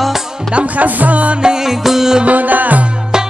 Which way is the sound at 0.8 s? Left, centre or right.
Right.